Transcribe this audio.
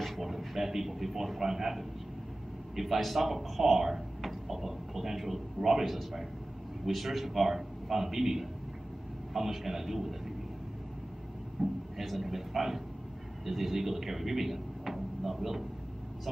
For the bad people before the crime happens. If I stop a car of a potential robbery suspect, we search the car, we find a BB gun. How much can I do with that BB gun? Hasn't committed a crime yet. Is it illegal to carry BB gun? Well, not really.